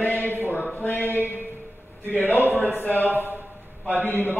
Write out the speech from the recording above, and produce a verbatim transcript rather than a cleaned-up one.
For a plague to get over itself by beating the